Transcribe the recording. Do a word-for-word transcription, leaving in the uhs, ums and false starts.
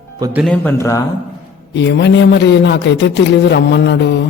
పొద్దునేం పనిరా? ఏమని మరి నాకైతే తెలియదు, రమ్మన్నాడు.